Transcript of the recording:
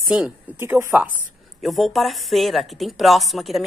Sim, o que que eu faço? Eu vou para a feira, que tem próximo aqui da minha